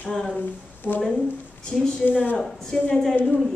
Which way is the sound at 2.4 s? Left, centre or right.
Centre.